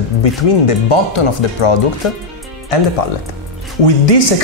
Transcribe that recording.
Between the bottom of the product and the pallet. With this